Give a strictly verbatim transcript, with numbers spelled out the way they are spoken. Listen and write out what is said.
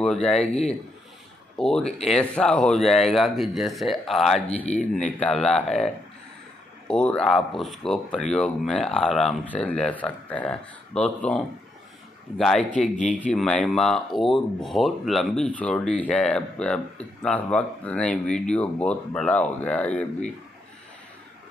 हो जाएगी और ऐसा हो जाएगा कि जैसे आज ही निकाला है और आप उसको प्रयोग में आराम से ले सकते हैं। दोस्तों, गाय के घी की महिमा और बहुत लंबी चौड़ी है, अब, अब इतना वक्त नहीं, वीडियो बहुत बड़ा हो गया ये भी।